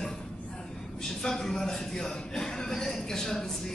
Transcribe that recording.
مش تفكروا انه أنا ختيار، أنا بدات كشاب صغير.